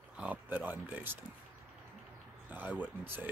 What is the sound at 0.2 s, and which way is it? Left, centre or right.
Speech, centre.